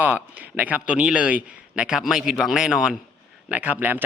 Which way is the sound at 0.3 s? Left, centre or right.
Right.